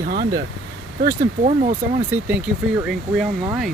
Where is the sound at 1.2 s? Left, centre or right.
Right.